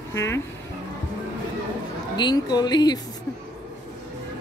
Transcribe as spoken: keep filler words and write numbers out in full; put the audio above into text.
Hmm? Ginkgo leaf.